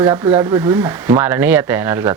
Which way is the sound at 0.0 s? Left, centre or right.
Centre.